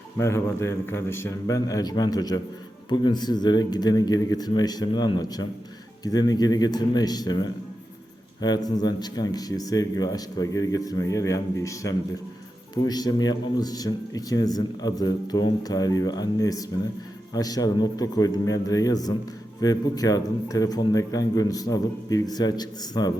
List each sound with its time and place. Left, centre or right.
0.2 s speech: centre